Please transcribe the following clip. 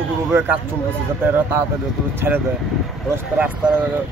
কাজ চলতেছে যাতে এরা তাড়াতাড়ি ছেড়ে দেয়। রাস্তা।